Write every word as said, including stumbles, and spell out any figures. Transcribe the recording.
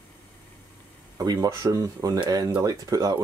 A wee mushroom on the end. I like to put that